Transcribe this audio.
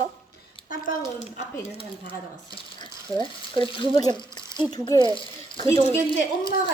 땀방은 앞에 있는 사람 다 가져갔어. 그래? 그래 두 개, 이 두 개 이 두 개인데 엄마가.